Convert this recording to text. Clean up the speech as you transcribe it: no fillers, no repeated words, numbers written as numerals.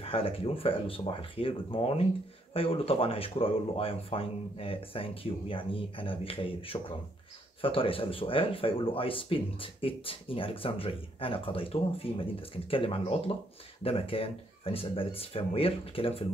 حالك اليوم؟ فقال له صباح الخير، good morning. هيقول له طبعا هيشكره، هيقول له I am fine thank you، يعني أنا بخير شكرا. فطارق يسأله سؤال فيقول له I spent it in Alexandria، أنا قضيتها في مدينة اسكندرية. نتكلم عن العطلة، ده مكان، فنسأل بقى استفهام where، الكلام في.